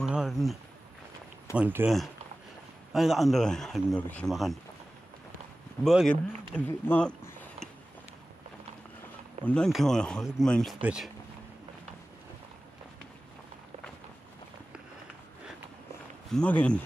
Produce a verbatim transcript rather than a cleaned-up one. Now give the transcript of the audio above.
Halten und äh, alles andere halt möglich machen. Und dann können wir noch irgendwann ins Bett. Morgen.